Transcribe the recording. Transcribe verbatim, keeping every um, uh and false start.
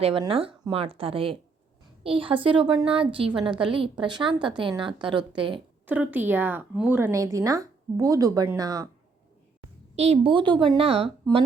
ಕಾರ್ಯವನ್ನು ಮಾಡ್ತಾರೆ. ಈ ಹಸಿರು ಬಣ್ಣ ಜೀವನದಲ್ಲಿ ಪ್ರಶಾಂತತೆಯನ್ನು ತರುತ್ತೆ. ತೃತೀಯ ಮೂರನೇ ದಿನ ಬೂದು ಬಣ್ಣ. ಈ ಬೂದು ಬಣ್ಣ ಮನ.